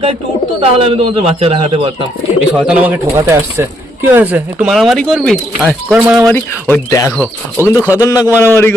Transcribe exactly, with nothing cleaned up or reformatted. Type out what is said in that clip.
একটু উঠতো তাহলে আমি তোমাদের বাচ্চা দেখাতে পারতাম। এই শয়তান আমাকে ঠকাতে আসছে। কি হয়েছে, একটু মারামারি করবি? আয় কর মারামারি। ওই দেখো, ও কিন্তু খতরনাক মারামারি।